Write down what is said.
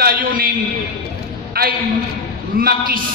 Layunin ay makis.